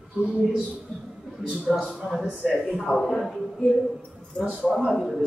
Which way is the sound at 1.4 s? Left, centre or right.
Centre.